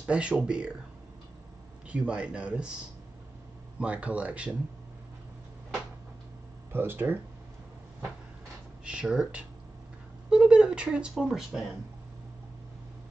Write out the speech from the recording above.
Special beer. You might notice my collection. Poster, shirt, a little bit of a Transformers fan.